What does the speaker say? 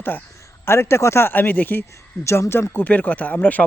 আরেকটা কথা আমি দেখি, জমজম কূপের কথা আমরা সব।